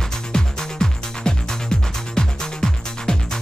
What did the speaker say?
(no speech)